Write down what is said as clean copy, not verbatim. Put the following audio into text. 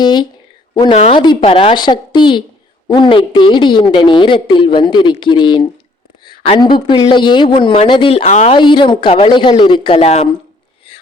உன் ஆதி பராசக்தி உன்னை தேடி இந்த நேரத்தில் வந்திருக்கிறேன். அன்பு பிள்ளையே, உன் மனதில் ஆயிரம் கவலைகள் இருக்கலாம்.